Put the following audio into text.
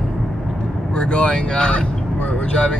We're driving.